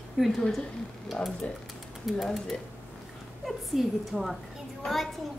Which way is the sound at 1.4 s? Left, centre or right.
Left.